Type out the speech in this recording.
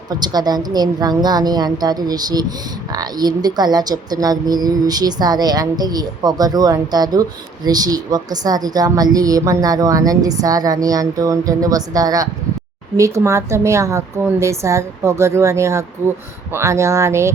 చెప్పొచ్చు కదా అంటే నేను రంగా అని అంటారు రిషి. ఎందుకు అలా చెప్తున్నారు మీరు, రిషి సారే అంటే పొగరు అంటారు రిషి. ఒక్కసారిగా మళ్ళీ ఏమన్నారు అనండి సార్ అని అంటూ ఉంటుంది వసుధార. మీకు మాత్రమే ఆ హక్కు ఉంది సార్, పొగరు అనే హక్కు అనగానే.